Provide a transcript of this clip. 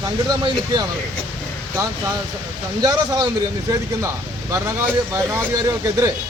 സംഘടിതമായി നിൽക്കുകയാണ്. സഞ്ചാര സ്വാതന്ത്ര്യം നിഷേധിക്കുന്ന ഭരണാധികാരികൾക്കെതിരെ.